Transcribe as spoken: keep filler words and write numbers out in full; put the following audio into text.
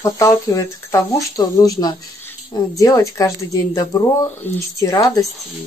Подталкивает к тому, что нужно делать каждый день добро, нести радость.